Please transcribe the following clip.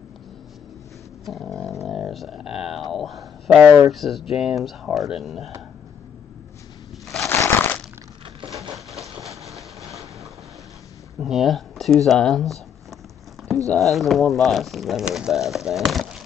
And there's Al. Fireworks is James Harden. Yeah, two Zions. Two Zions in one box is never a bad thing.